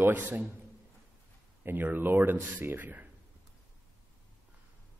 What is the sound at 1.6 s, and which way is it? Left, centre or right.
A man's voice, right.